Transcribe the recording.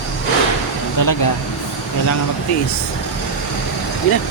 Yan talaga, kailangan magtiis. Hindi na.